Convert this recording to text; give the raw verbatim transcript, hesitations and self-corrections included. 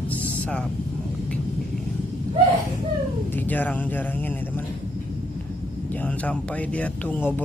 Sap. Oke. Dijarang-jarangin ya teman. Jangan sampai dia tuh ngobrol.